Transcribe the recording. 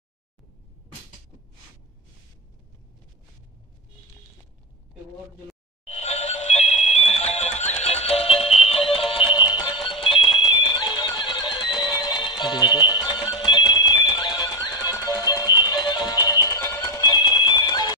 ᱟᱹᱰᱤ ᱟᱹᱰᱤ᱾